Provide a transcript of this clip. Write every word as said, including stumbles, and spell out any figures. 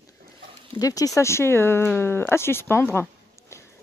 Des petits sachets euh, à suspendre.